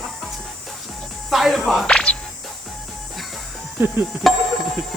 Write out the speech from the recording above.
ซ้ายหรือขวา